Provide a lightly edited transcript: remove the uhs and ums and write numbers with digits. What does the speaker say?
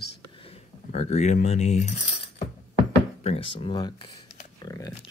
Margarita money. Bring us some luck. We're gonna